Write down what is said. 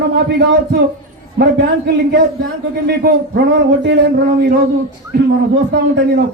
రుణమాఫీ కావచ్చు, మరి బ్యాంకు లింకేజ్, బ్యాంకుకి మీకు రుణం వడ్డీ లేని రుణం ఈ రోజు మనం చూస్తూ ఉంటే నేను.